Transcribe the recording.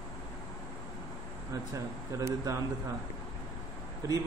अच्छा चलो, दाम दिखा।